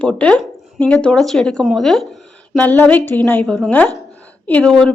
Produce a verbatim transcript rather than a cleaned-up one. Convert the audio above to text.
போட்டு நீங்கள் தொடச்சி எடுக்கும் போது நல்லாவே க்ளீனாகி வருங்க. இது ஒரு.